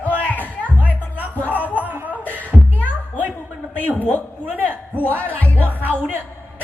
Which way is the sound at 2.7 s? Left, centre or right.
Left.